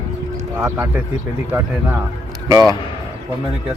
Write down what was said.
આ કાંઠેથી પેલી કાંઠેના કોમ્યુનિકેશન.